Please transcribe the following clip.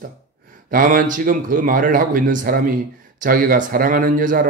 다만 지금 그 말을 하고 있는 사람이 자기가 사랑하는 여자라.